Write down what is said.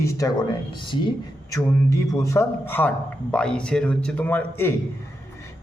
প্রতিষ্ঠা করেন? সি চণ্ডীপ্রসাদ ভাট। 22-এর হচ্ছে তোমার এ।